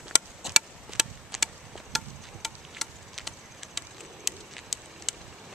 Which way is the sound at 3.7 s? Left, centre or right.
Centre.